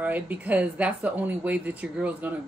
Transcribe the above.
Right? Because that's the only way that your girl's going to